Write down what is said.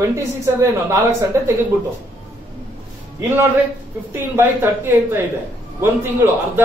26 ಅಂದ್ರೆ ಏನು? 4 ಸಂಡೆ ತೆಗೆದ್ಬಿಟ್ಟು. ಇಲ್ಲಿ ನೋಡ್ರಿ, 15/30 ಅಂತ ಇದೆ. ಒಂದ್ ತಿಂಗಳು ಅರ್ಧ.